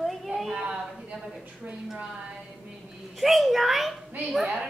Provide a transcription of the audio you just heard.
I think they have like a train ride, maybe. Train ride? Maybe, I don't